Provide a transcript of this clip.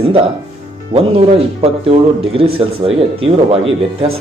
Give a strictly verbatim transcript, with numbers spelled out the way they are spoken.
ಇಂದ ಒಂದೂರ ಇಪ್ಪತ್ತೇಳು ಡಿಗ್ರಿ ಸೆಲ್ಸಿಯಸ್ವರೆಗೆ ತೀವ್ರವಾಗಿ ವ್ಯತ್ಯಾಸ.